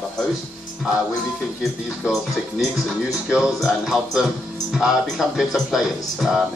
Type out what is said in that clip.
Host, where we can give these girls techniques and new skills and help them become better players.